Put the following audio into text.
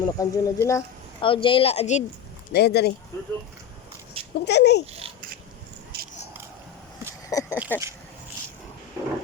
Muna kan Juna Juna. Aw Jaila Ajid. Dahil dari. Kumta ni.